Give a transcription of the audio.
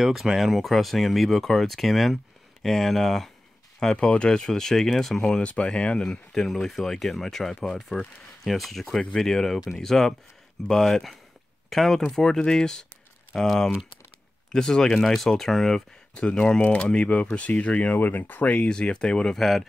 Because my Animal Crossing Amiibo cards came in, and I apologize for the shakiness. I'm holding this by hand and didn't really feel like getting my tripod for, you know, such a quick video to open these up, but kind of looking forward to these. This is like a nice alternative to the normal Amiibo procedure. You know, it would have been crazy if they would have had